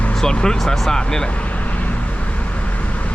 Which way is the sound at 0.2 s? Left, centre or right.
Centre.